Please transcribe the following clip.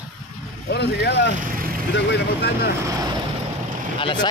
Oras sige na. Bisa ko nangutana. Alas.